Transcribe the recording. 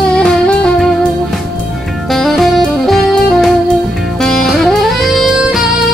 (no speech)